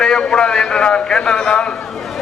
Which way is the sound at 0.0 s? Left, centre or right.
Centre.